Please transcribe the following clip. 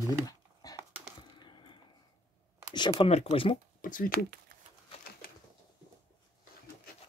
Не видно. Сейчас фонарик возьму, подсвечу.